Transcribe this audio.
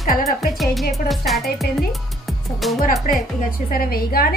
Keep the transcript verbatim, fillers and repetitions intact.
Colour అప్పుడే change అయిపోవడం start అయిపోయింది. సో గోంగూర అప్పుడే ఇక చూసారా వేయగానే.